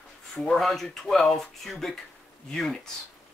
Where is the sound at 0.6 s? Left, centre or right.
Centre.